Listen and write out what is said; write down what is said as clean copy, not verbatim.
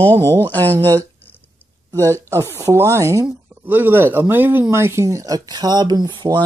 Normal, and that a flame, look at that, I'm even making a carbon flame.